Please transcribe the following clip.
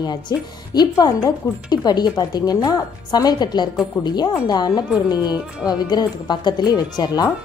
பண்ணியாச்சு. இப்போ அந்த குட்டி படியை பார்த்தீங்கன்னா சமையல் கட்டில் இருக்கக்கூடிய அந்த அன்னபூரணி விக்கிரகத்துக்கு பக்கத்துலேயே வச்சிடலாம்.